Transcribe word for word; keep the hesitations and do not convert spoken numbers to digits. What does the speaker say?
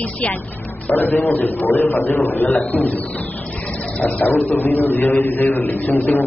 Judicial. Ahora tenemos el poder para hacerlo bailar la cumbia. Hasta agosto mismo ya ver si hay reelección. Tengo.